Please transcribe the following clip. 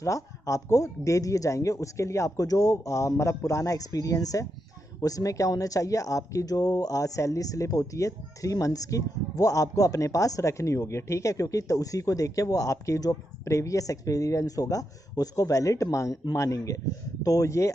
आपको दे दिए जाएंगे। उसके लिए आपको जो हमारा पुराना एक्सपीरियंस है उसमें क्या होना चाहिए, आपकी जो सैलरी स्लिप होती है 3 मंथ्स की, वो आपको अपने पास रखनी होगी, ठीक है, क्योंकि तो उसी को देख के वो आपकी जो प्रीवियस एक्सपीरियंस होगा उसको वैलिड मानेंगे। तो ये।